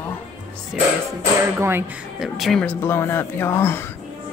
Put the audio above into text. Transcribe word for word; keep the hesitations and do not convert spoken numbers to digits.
Seriously, they are going, the Dreamer's blowing up, y'all.